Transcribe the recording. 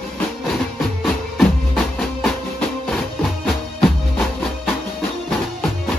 (no speech)